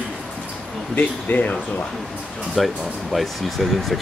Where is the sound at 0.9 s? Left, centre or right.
Left.